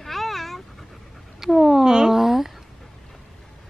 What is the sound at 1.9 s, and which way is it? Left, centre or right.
Speech, centre.